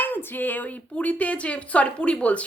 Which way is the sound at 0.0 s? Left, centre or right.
Left.